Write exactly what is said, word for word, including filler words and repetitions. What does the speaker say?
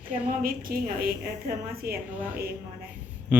เทื่อหมอบิดคิงเอาเองเออเทื่อหมอเสียนเอาเองหมอได้.